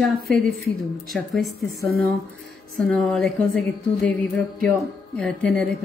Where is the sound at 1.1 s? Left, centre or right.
Centre.